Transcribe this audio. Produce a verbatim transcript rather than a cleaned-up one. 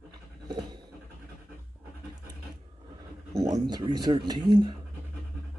One three thirteen.